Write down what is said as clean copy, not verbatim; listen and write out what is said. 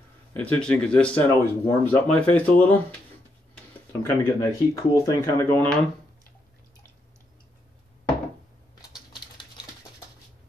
It's interesting because this scent always warms up my face a little. So I'm kind of getting that heat cool thing kind of going on.